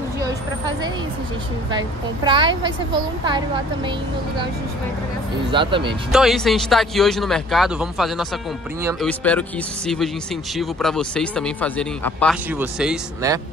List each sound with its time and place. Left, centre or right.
1.7 s a woman's voice: centre
5.5 s a woman's voice: centre
6.1 s speech: centre